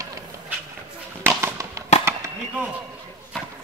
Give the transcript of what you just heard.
Nico.